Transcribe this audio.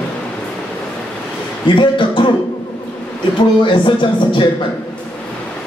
ఇదే కక్రు ఇప్పుడు SHRC chairman.